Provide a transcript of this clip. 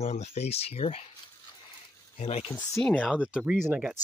On the face here. And I can see now that the reason I got